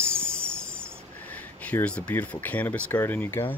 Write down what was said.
Here's the beautiful cannabis garden, you guys.